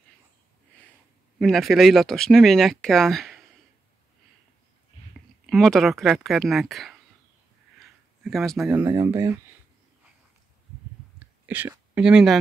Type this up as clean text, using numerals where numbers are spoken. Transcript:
Mindenféle illatos növényekkel. Madarak repkednek. Nekem ez nagyon-nagyon bejön. És ugye minden